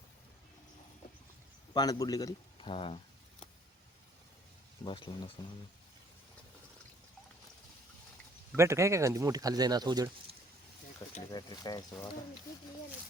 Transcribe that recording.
पाण्यात बुडली कधी? हा, बसलं नसून अजून. बॅटरी काय काय का मोठी खाली जाईना असं उजेड. कसली बॅटरी काय असं आता.